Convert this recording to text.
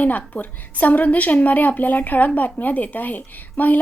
नागपूर. समृद्धी शेनमारे आपल्याला ठळक बातम्या देत आहे. महिला.